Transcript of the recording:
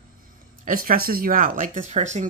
It stresses you out. Like this person